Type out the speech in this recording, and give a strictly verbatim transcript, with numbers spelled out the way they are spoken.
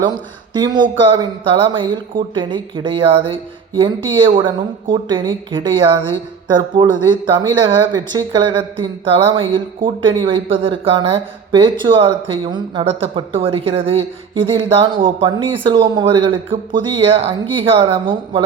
திமுகவின் தலைமையில் கூட்டணி கிடையாது. என்டிஏ உடனும் கூட்டணி கிடையாது. தற்பொழுது தமிழக வெற்றிக் கழகத்தின் தலைமையில் கூட்டணி வைப்பதற்கான பேச்சுவார்த்தையும் நடத்தப்பட்டு வருகிறது. இதில்தான் ஓ பன்னீர்செல்வம் அவர்களுக்கு புதிய அங்கீகாரமும்.